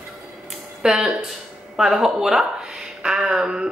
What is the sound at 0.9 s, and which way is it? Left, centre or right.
A woman's voice, centre.